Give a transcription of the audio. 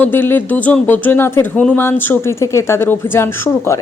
দিল্লির দুজন বদ্রীনাথের হনুমান চটি থেকে তাদের অভিযান শুরু করে।